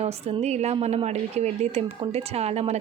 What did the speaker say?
వస్తుంది. ఇలా మనం అడవికి వెళ్ళి తెంపుకుంటే చాలా మనకు.